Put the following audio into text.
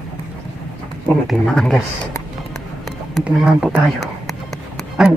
Oh, may tinamaan guys. May tinamaan po tayo. Ay,